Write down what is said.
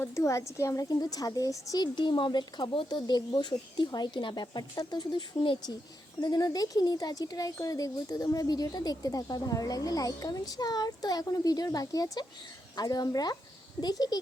বন্ধু, আজকে আমরা কিন্তু ছাদে এসেছি, ডিম অমলেট খাবো। তো দেখবো সত্যি হয় কিনা ব্যাপারটা, তো শুধু শুনেছি, কোনোদিনও দেখিনি, তো আজকে ট্রাই করে দেখবো। তো তোমরা ভিডিওটা দেখতে থাকো, আর ভালো লাগলে like, comment, share. তো এখনও ভিডিওর বাকি আছে, আরও আমরা দেখি কি।